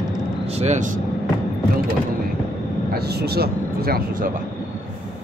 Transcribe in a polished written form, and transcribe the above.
实验室，灯火通明，还是宿舍？不像宿舍吧？